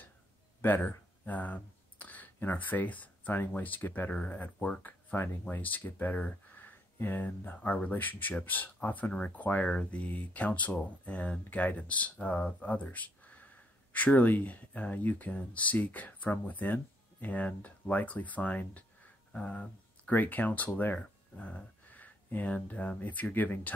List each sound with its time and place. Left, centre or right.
0.6 s speech: left